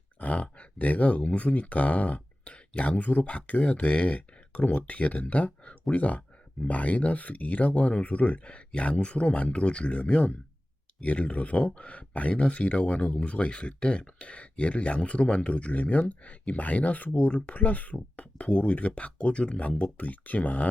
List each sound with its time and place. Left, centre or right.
0.2 s speech: left